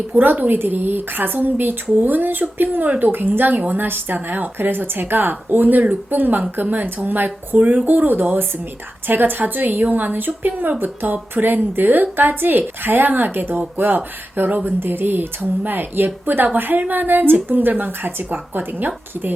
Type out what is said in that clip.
보라돌이들이 가성비 좋은 쇼핑몰도 굉장히 원하시잖아요. 그래서 제가 오늘 룩북만큼은 정말 골고루 넣었습니다. 제가 자주 이용하는 쇼핑몰부터 브랜드까지 다양하게 넣었고요. 여러분들이 정말 예쁘다고 할 만한 제품들만 가지고 왔거든요. 기대해.